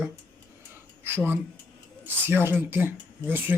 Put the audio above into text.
Şu an siyah renkte ve sürekli.